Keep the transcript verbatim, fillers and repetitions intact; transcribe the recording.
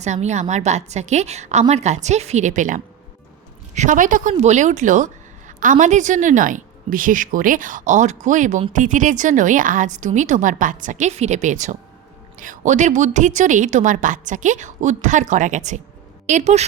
আমি আমার বাচ্চাকে আমার কাছে ফিরে পেলাম। সবাই তখন বলে উঠল, আমাদের জন্য নয়, বিশেষ করে অর্ক এবং তিতিরের জন্যই আজ তুমি তোমার বাচ্চাকে ফিরে পেয়েছো। ওদের বুদ্ধির জোরেই তোমার বাচ্চাকে উদ্ধার করা গেছে। এরপর।